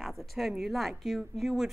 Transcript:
Other term you like, you would